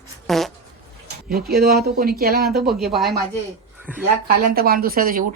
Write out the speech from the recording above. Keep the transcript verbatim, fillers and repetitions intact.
ह्यो केदो हा तो कोणी केला ना तर बघ बाय माझे या खाल्यानंतर बाण दुसऱ्या दिवशी.